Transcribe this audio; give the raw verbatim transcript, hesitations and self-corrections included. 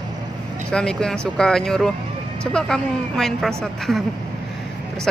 Suamiku yang suka nyuruh, coba kamu main perosotan. Terus.